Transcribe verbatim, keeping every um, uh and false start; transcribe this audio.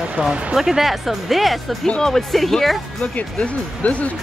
Look at that. So this, the people would sit here. Look, Look at this is this is.